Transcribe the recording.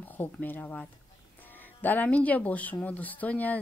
Хуб меравад. Дар ҳамин ҷа бо шумо, дӯстони.